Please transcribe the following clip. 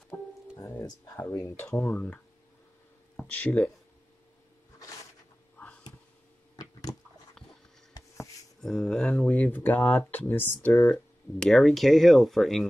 That is Parrintorn, Chile. Then we've got Mr. Gary Cahill for England.